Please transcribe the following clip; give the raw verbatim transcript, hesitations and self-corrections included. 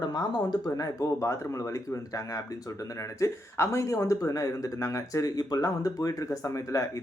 மாமா வந்து பார்த்தீங்கன்னா இப்போ பாத்ரூம்ல வழுக்கி விழுந்துட்டாங்க அப்படின்னு சொல்லிட்டு வந்து நினைச்சு அமைதியா வந்து பார்த்தீங்கன்னா இருந்துட்டு இருந்தாங்க. சரி, இப்படிலாம் வந்து போயிட்டு இருக்க சமயத்துல.